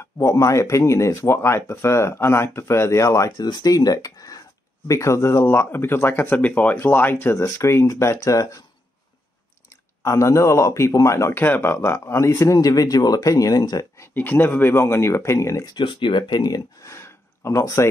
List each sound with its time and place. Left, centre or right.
0.2 s speech: left
3.3 s speech: left
4.8 s speech: left
5.5 s speech: left
6.3 s speech: left
7.4 s speech: left
8.2 s speech: left
10.0 s speech: left
11.3 s speech: left
14.1 s speech: left
16.3 s speech: left
16.8 s a sound: left